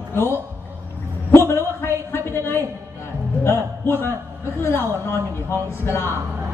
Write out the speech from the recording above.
รู้ พูดมาแล้วว่าใครเป็นยังไง เออ พูดมา ก็คือเราอะนอนอยู่ในห้องใช่ไหมล่ะ